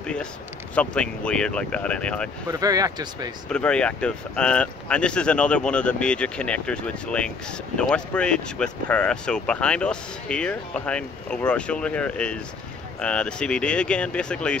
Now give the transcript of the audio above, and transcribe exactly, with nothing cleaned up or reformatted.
Space, something weird like that anyhow. But a very active space. But a very active. Uh, and this is another one of the major connectors which links Northbridge with Perth. So behind us here, behind over our shoulder here, is uh, the C B D again, basically.